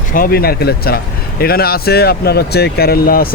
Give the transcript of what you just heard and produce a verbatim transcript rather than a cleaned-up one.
সবই নারকেলের চারা। এখানে আছে আপনার হচ্ছে কেরালা আছে।